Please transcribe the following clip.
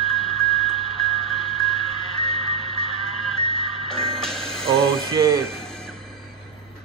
Oh shit.